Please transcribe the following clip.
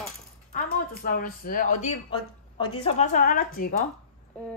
아머드사우루스 어디서 봐서 알았지 이거?